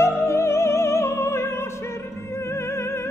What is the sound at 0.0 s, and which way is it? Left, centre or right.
Music, left.